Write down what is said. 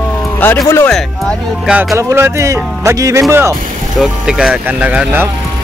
Ah, dia follow eh? Kalau follow nanti bagi member tau. So kita kat kandang arnab.